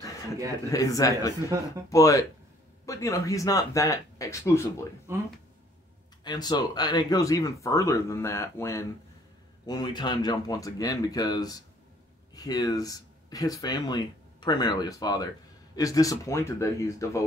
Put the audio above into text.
Some gadgets. Exactly. Yes. But you know, he's not that exclusively. Mm-hmm. And so, and it goes even further than that when we time jump once again, because his family, primarily his father, is disappointed that he's devoted.